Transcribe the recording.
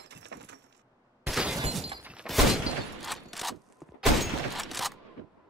(no speech)